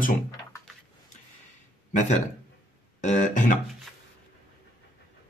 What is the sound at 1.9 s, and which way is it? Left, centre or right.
Speech, left.